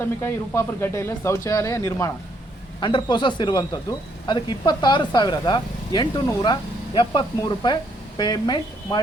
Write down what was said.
ಪ್ರಾಥಮಿಕ ವಿರೂಪಾಪುರ ಗಡ್ಡೆಯಲ್ಲಿ ಶೌಚಾಲಯ ನಿರ್ಮಾಣ ಅಂಡರ್ ಪ್ರೋಸೆಸ್ ಇರುವಂಥದ್ದು. ಅದಕ್ಕೆ 26,873 ರೂಪಾಯಿ ಪೇಮೆಂಟ್.